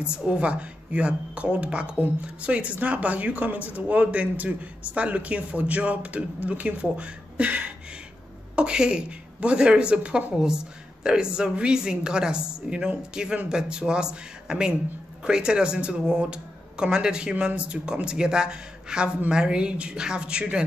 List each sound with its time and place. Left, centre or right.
0.3 s a woman's voice: right